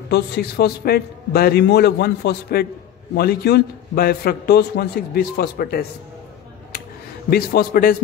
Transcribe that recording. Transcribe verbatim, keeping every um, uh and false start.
Fructose six phosphate by removal of one phosphate molecule by fructose one six bisphosphatase. Bisphosphatase.